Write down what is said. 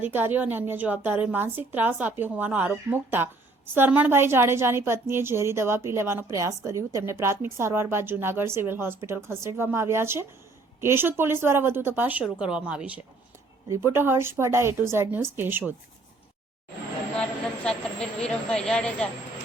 અધિકારીઓ અને અન્ય જવાબદારોએ માનસિક ત્રાસ આપ્યો હોવાનો આરોપ મૂકતા સરમણભાઈ જાડેજાની પત્નીએ ઝેરી દવા પી લેવાનો પ્રયાસ કર્યો. તેમને પ્રાથમિક સારવાર બાદ જૂનાગઢ સિવિલ હોસ્પિટલ ખસેડવામાં આવ્યા છે. કેશોદ પોલીસ દ્વારા વધુ તપાસ શરૂ કરવામાં આવી છે. Reporter Harsh Bhada, A to Z News, Keshod. મારું નામ સાકરબેન વિરમભાઈ જાડેજા.